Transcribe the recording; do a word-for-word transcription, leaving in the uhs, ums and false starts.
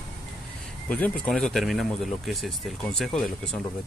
Pues bien, pues con eso terminamos de lo que es este el consejo de lo que son los